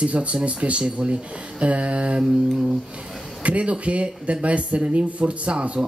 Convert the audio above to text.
Situazioni spiacevoli. Credo che debba essere rinforzato.